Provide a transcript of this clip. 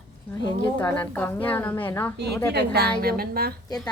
เห็นอยู่ตอนนั้นกองยาวเนาะแม่เนาะ ปี หนูได้ไป ที่ดังๆ ถ่ายอยู่ น่ะมันมา เจ๊